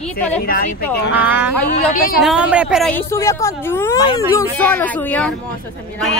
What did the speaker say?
Ah. No, hombre, pero ahí subió con de un solo subió.